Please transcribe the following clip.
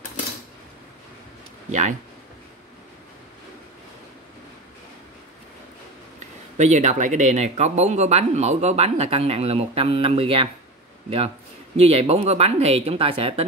Giải. Bây giờ đọc lại cái đề này, có 4 gói bánh, mỗi gói bánh là cân nặng là 150 g. Được không? Như vậy 4 gói bánh thì chúng ta sẽ tính.